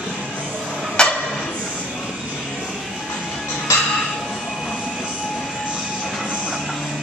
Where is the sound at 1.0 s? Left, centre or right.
Centre.